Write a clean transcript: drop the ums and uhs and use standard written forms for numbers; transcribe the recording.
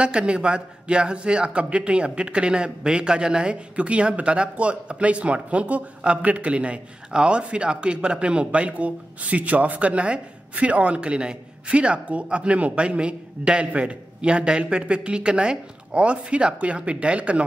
करने के बाद यहाँ से आपका अपडेट नहीं अपडेट कर लेना है, बैक आ जाना है, क्योंकि यहाँ बता रहा है आपको अपना स्मार्टफोन को अपग्रेड कर लेना है। और फिर आपको एक बार अपने मोबाइल को स्विच ऑफ करना है, फिर ऑन कर लेना है। फिर आपको अपने मोबाइल में डायल पैड, यहाँ डायल पैड पे क्लिक करना है और फिर आपको यहाँ पे डायल करना।